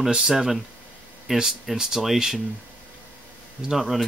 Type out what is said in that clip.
Windows 7 installation is not running.